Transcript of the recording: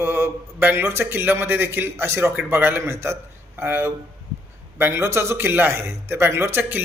बँगलोरच्या किल्ल्यामध्ये देखील असे रॉकेट बघायला मिळतात. बँगलोरचा जो किल्ला आहे, त्या बँगलोरच्या.